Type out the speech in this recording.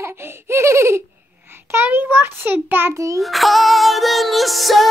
Can we watch it, Daddy? Hiding yourself.